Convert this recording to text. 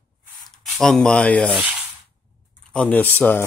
On my on this